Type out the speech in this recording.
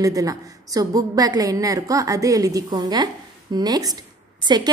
எழுதலாம். So book பேக்கில் என்ன இருக்கோ அது எழுதிக்கோங்க. Next second.